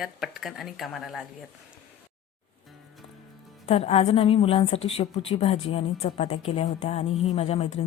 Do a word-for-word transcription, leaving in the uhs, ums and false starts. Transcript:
पटकन आणि कामाला लागूयात. तर आज ना मी मुलांसाठी शेपूची भाजी आणि चपात्या केल्या होत्या आणि ही माझ्या मैत्रीण.